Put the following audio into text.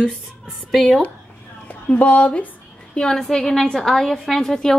Juice spill. Bobbies, you want to say goodnight to all your friends with your